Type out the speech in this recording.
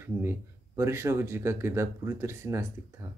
Film में परेश रावल जी का किरदार पूरी तरह से नास्तिक था।